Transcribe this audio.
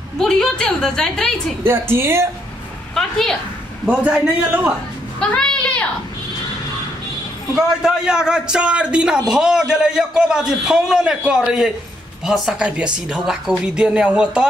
बुढ़ियो चल त जाइत रहै छै। बेटी कथी भौजाई नहीं एलौ? कहाँ एलै? गई दैया गई 4 दिना भ गेलै, एको बाजी फोनो नहि करै है। भ सकै बेसी ढौआ कौड़ी देने होतै।